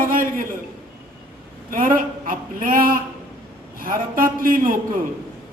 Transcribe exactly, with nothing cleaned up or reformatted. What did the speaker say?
बघायला गेलं तर आपल्या भारतातली लोक.